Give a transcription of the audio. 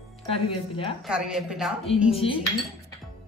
കറിവേപ്പില, ഇഞ്ചി.